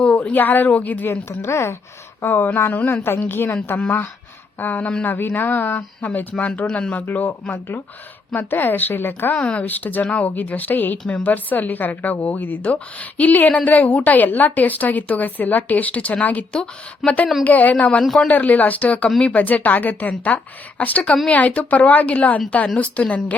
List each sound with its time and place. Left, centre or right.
0.0 s a woman's voice: left
1.1 s a woman's voice: left
2.2 s a woman's voice: left
4.6 s a woman's voice: left
6.3 s a woman's voice: left
8.4 s a woman's voice: left
9.3 s a woman's voice: left
9.6 s a woman's voice: left
17.0 s speech: centre
17.4 s a woman's voice: left
18.0 s speech: centre
18.3 s a woman's voice: left